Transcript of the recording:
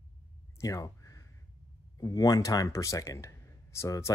you know, one time per second. So it's